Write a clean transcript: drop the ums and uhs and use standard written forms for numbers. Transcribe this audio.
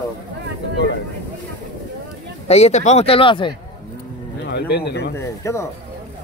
¿Y este pan usted lo hace? No, él vende nomás. ¿Qué no?